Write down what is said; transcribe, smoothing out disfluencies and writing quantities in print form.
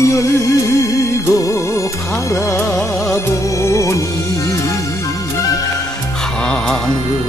열고 바라보니 하늘.